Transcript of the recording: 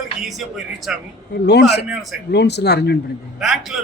ஈஸியாக போய் ரீச் ஆகும். லோன்ஸ் அருமையான சைட். லோன்ஸ் எல்லாம் அரேஞ்ச்மெண்ட் பண்ணி பேங்க்ல.